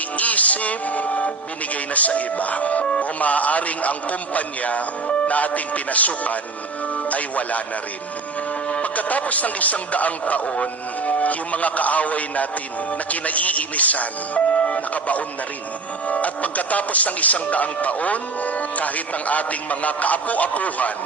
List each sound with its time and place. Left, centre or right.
0.2 s a man's voice: left
8.7 s speech: left
10.4 s speech: left